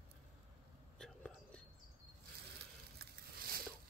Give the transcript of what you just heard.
전반지.